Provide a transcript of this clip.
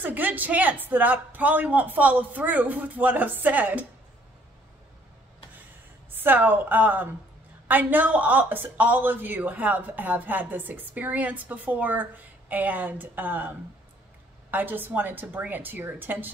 A good chance that I probably won't follow through with what I've said. So I know all of you have had this experience before, and I just wanted to bring it to your attention.